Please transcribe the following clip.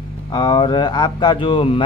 और आपका जो।